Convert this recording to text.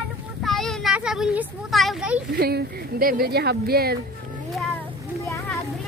Ano po tayo? Nasa Muñoz po tayo, guys. Hindi, Villa Javier. Villa.